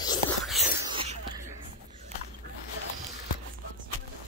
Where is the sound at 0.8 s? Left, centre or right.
Centre.